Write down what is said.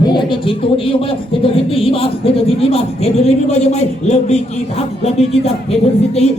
พยายามจะฉีกตัวหนีออกมาแล้วเทพทักษิณหนีมาเทพทักษิณหนีมาเทพทักษิณมายังไงเริ่มมีกี่ทางเริ่มมีกี่ทางเทพทักษิณหนี